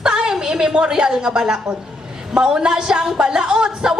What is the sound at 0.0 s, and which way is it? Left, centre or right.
Speech, centre.